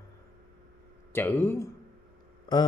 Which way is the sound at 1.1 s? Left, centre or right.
Centre.